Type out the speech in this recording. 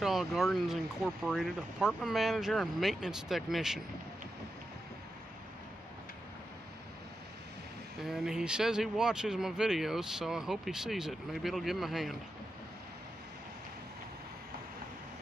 Shaw Gardens Incorporated, apartment manager and maintenance technician. And he says he watches my videos, so I hope he sees it. Maybe it'll give him a hand.